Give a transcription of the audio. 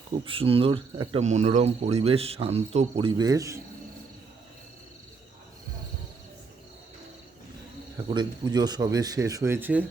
খুব সুন্দর একটা মনোরম পরিবেশ, শান্ত পরিবেশ। ঠাকুরের পুজো সবে শেষ হয়েছে।